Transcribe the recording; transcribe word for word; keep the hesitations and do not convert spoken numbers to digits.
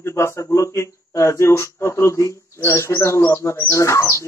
বাচ্চাগুলোকে যে ওষুধপত্র দিই সেটা হলো আপনার এখানে।